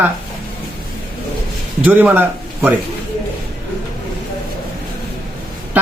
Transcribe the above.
জরিমানা করে।